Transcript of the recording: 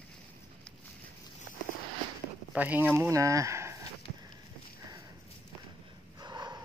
Pahinga muna.